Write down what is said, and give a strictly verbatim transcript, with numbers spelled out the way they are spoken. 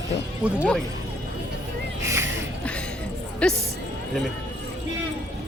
ಊದು ಜೋರಾಗಿ. ಟುಸ್. ಎಲ್ಲಿ?